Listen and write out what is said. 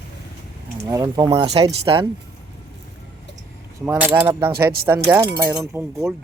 Meron pong mga side stand. Sa mga naghanap ng side stand dyan, mayroon pong gold.